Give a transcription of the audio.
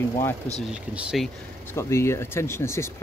Wipers, as you can see. It's got the attention assist.